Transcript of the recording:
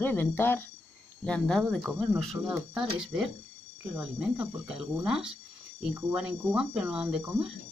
Reventar, le han dado de comer, no solo adoptar, es ver que lo alimentan, porque algunas incuban, incuban, pero no dan de comer.